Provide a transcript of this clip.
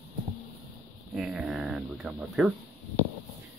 And we come up here.